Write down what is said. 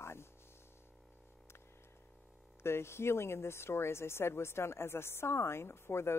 The healing in this story, as I said, was done as a sign for those